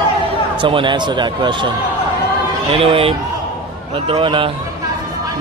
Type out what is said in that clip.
Someone answer that question. Anyway, Madrona.